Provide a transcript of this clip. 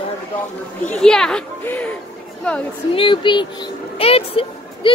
Yeah. Look, Snoopy. It's.